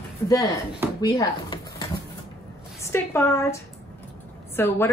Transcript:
Then we have StikBot. So what